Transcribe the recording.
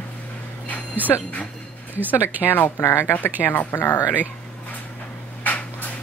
You said a can opener. I got the can opener already.